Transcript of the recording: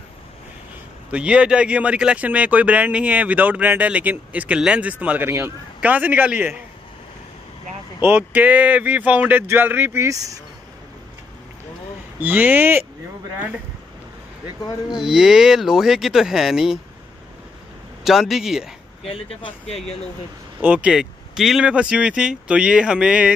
तो ये जाएगी हमारी कलेक्शन में, कोई ब्रांड नहीं है, विदाउट ब्रांड है, लेकिन इसके लेंस इस्तेमाल करेंगे हम। कहाँ से निकाली है? Okay, we found a jewellery piece. ये लोहे की तो है नहीं, चांदी की है। ओके, कील में फंसी हुई थी, तो ये हमें।